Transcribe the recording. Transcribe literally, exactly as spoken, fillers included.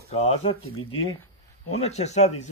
Kazati, vidi, ona će sad iz.